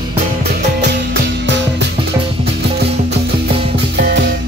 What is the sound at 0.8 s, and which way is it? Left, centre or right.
Music, right.